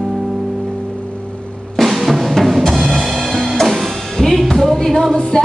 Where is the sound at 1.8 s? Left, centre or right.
Centre.